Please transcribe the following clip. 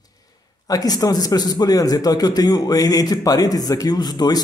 Aqui estão as expressões booleanas. Então aqui eu tenho, entre parênteses, aqui os dois